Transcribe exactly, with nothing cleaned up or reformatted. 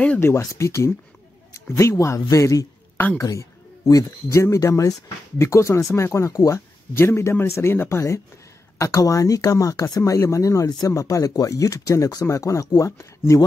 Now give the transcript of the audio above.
While they were speaking, they were very angry with Jeremy Damaris because wanasema ya kwana kuwa Jeremy Damaris alienda pale akawaanika ama akasema ile maneno alisema pale kwa YouTube channel kusema ya kwana kuwa ni.